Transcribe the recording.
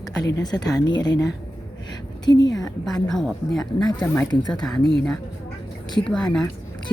อะไรนะสถานีอะไรนะ ที่เนี่ย Bahnhof เนี่ยน่าจะหมายถึงสถานีนะ คิดว่านะ